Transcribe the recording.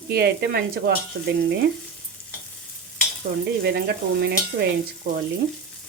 అయితే మంచిగా వస్తుందండి. చూడండి, ఈ విధంగా 2 మినిట్స్ వేయించుకోవాలి.